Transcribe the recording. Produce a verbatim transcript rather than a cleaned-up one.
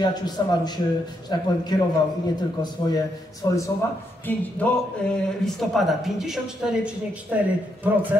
Przyjaciół Samaru się, że tak powiem, kierował i nie tylko swoje, swoje słowa. Do listopada pięćdziesiąt cztery przecinek cztery procent.